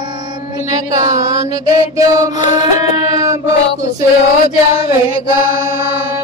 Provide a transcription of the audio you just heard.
मन्ने कान दे द्यो माँ, वो खुश हो जावेगा।